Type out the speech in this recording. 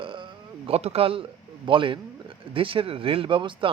গতকাল বলেন, দেশের রেল ব্যবস্থা।